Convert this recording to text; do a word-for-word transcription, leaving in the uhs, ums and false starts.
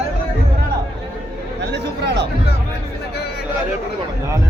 നല്ല സൂപ്പറാണോ?